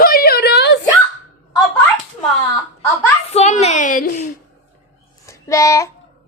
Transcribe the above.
Koyuyoruz. Ya abartma. Abartma. Son el. Ve